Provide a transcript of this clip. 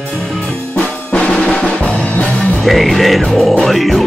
Teiden oju.